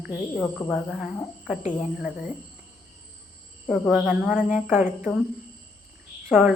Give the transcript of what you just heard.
Yoke ഭാഗമാണ് cut ചെയ്യാനുള്ളത്. Yoke ഭാഗം എന്ന് പറഞ്ഞാൽ കഴുത്തും ഷോൾഡർ.